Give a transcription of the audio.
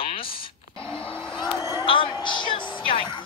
Just like.